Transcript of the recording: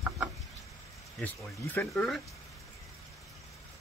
Hier ist Olivenöl.